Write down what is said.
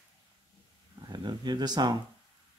I don't hear the sound.